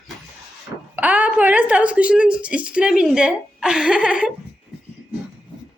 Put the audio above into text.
Aa, Poyraz tavus kuşunun üstüne bindi.